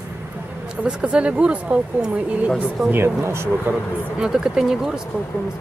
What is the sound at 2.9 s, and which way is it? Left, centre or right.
Speech, right.